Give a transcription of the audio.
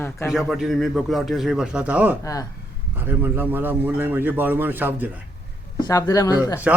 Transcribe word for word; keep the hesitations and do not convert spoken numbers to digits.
काय? तुझ्या पाटील मी बकुला हॉटेल बसला होता हो. हा. अरे म्हटला, मला मूल नाही म्हणजे बाळूमान शाप दिला. शाप दिला म्हणून. शाप.